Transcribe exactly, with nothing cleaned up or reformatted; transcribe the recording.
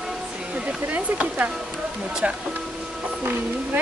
Sí. ¿La diferencia qué tal? Mucha. Sí.